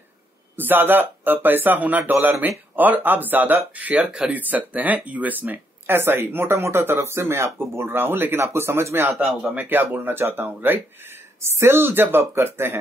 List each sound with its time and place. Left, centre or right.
0.6 s speech: right
4.0 s speech: centre
4.3 s speech: right
9.1 s a man's voice: centre
9.7 s speech: right